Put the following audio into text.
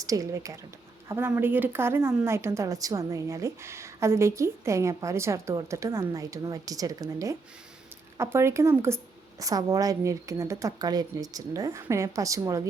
സ്റ്റൈലിൽ വെക്കാറുണ്ട്. അപ്പോൾ നമ്മുടെ ഈ ഒരു കറി നന്നായിട്ടൊന്ന് തിളച്ച് വന്നു കഴിഞ്ഞാൽ അതിലേക്ക് തേങ്ങാപ്പാൽ ചേർത്ത് കൊടുത്തിട്ട് നന്നായിട്ടൊന്ന് വറ്റിച്ചെടുക്കുന്നുണ്ട്. അപ്പോഴേക്കും നമുക്ക് സവോള അരിഞ്ഞിരിക്കുന്നുണ്ട്, തക്കാളി അരിഞ്ഞ് വെച്ചിട്ടുണ്ട്, പിന്നെ പച്ചമുളക്.